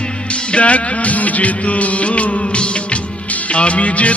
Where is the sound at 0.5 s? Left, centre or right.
Left.